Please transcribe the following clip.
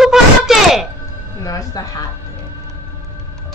popped it! No, it's just a hat.